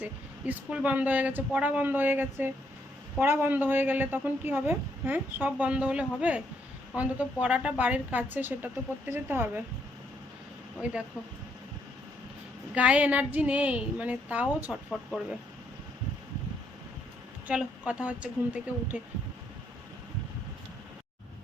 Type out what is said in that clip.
School বন্ধ হয়ে গেছে, পড়া বন্ধ হয়ে গেছে। পড়া বন্ধ হয়ে গেলে তখন কি হবে? হ্যাঁ, সব বন্ধ হলে হবে? অন্তত পড়াটা বাড়ির কাছে, সেটা তো পড়তে যেতে হবে। ওই দেখো, গায়ে এনার্জি নেই, মানে তাও ছটফট করবে। চলো, কথা হচ্ছে ঘুম থেকে উঠে।